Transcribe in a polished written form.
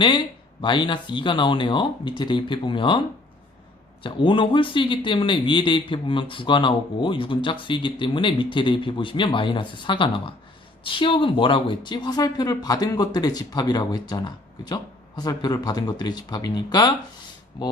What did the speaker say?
마이너스 2가 나오네요. 밑에 대입해보면. 자, 5는 홀수이기 때문에 위에 대입해보면 9가 나오고 6은 짝수이기 때문에 밑에 대입해보시면 마이너스 4가 나와. 치역은 뭐라고 했지? 화살표를 받은 것들의 집합이라고 했잖아. 그죠? 화살표를 받은 것들의 집합이니까 뭐.